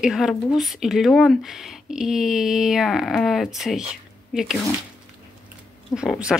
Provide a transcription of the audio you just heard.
І гарбуз, і льон, і цей, як його? Зараз.